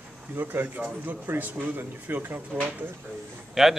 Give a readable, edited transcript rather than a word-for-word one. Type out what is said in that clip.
You look pretty smooth and you feel comfortable out there? Yeah, I